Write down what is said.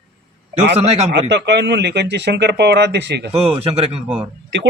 देवस्थान नाही काम करीत. आता काय म्हणले, कंचे शंकर पवार अध्यक्ष आहे का? हो, शंकर एकनाथ पवार. ते.